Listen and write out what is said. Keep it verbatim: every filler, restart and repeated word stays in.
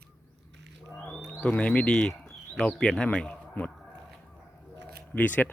ตรงไหนไม่ดีเราเปลี่ยนให้ใหม่หมด รีเซ็ต